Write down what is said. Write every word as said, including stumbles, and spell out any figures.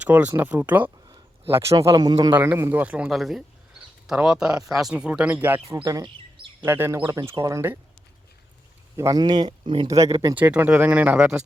పెంచుకోవాల్సిన ఫ్రూట్లో లక్ష్మణ ఫలం ముందు ఉండాలండి, ముందు వరుసలో ఉండాలి ఇది. తర్వాత ఫ్యాషన్ ఫ్రూట్ అని, గ్యాక్ ఫ్రూట్ అని ఇలాంటివన్నీ కూడా పెంచుకోవాలండి. ఇవన్నీ మీ ఇంటి దగ్గర పెంచేటువంటి విధంగా నేను అవేర్నెస్.